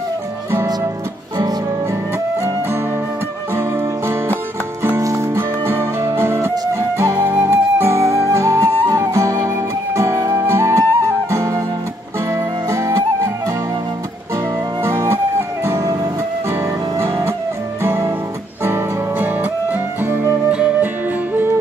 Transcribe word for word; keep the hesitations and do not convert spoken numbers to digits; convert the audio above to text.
(no speech)